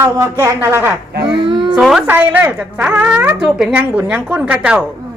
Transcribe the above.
เอาหม้อแกงนั่นล่ะค่ะ โสใส่เลยก็สาธุเป็นยังบุญยังคุณข้าเจ้า